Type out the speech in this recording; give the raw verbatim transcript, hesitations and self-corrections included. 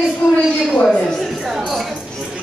Республики Коми.